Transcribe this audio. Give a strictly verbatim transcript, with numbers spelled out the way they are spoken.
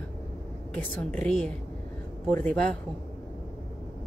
Que sonríe por debajo.